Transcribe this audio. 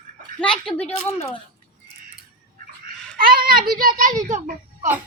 না, একটু ভিডিও বন্ধ করো। না, ভিডিও চালু থাকবো।